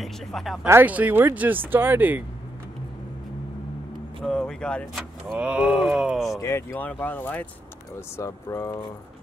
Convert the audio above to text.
Actually, we're just starting. Oh, we got it. Oh. Scared. You want to borrow the lights? Hey, what's up, bro?